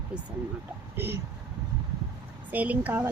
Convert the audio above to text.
Rupees అనమాట. Selling కావాలి.